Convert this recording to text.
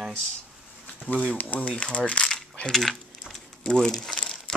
Nice. Really, really hard, heavy wood.